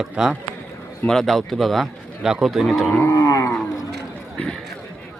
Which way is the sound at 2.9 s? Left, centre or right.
Left.